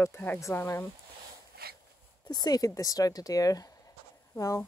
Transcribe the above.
Tags on him to see if it destroyed the deer. Well,